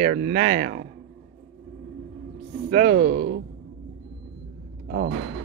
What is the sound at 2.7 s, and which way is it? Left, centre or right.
Speech, right.